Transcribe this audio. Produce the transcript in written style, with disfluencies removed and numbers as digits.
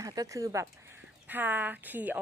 ก็คือแบบ พาขี่